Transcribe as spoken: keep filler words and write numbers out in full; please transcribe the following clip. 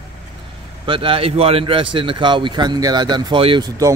But uh, if you are interested in the car, we can get that done for you, so don't